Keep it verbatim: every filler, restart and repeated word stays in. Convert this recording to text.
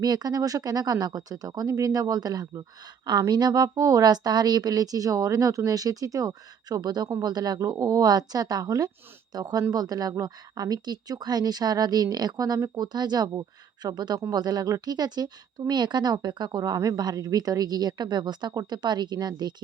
এখানে বসে কেন কান্না করছো? তখনই বৃন্দা বলতে লাগলো, আমি না বাপু রাস্তা হারিয়ে ফেলেছি, শহরে নতুন এসেছি তো। সভ্য তখন বলতে লাগলো, ও আচ্ছা তাহলে। তখন বলতে লাগলো, আমি কিচ্ছু খাইনি সারাদিন, এখন আমি কোথায় যাব? সভ্য তখন বলতে লাগলো, ঠিক আছে তুমি এখানে অপেক্ষা করো, আমি বাড়ির ভিতরে গিয়ে একটা ব্যবস্থা করতে পারি কিনা দেখি।